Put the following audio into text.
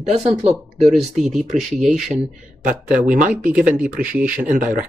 Doesn't look there is the depreciation, but we might be given depreciation indirectly.